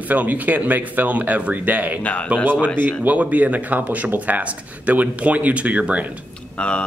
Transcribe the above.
Film. You can't make film every day. No, but what would be an accomplishable task that would point you to your brand?